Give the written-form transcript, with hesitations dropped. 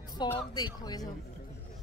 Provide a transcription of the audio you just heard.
Fog देखो ये सब।